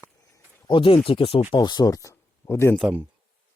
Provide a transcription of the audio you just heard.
Один тільки совпав сорт. Один там.